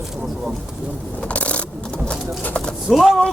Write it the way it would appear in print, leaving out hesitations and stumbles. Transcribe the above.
Слава.